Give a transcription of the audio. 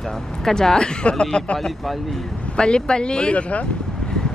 가자. 빨리 빨리 빨리. 빨리 빨리. 빨리 가자.